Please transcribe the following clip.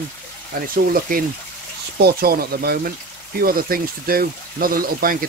And it's all looking spot on at the moment. A few other things to do. Another little bank of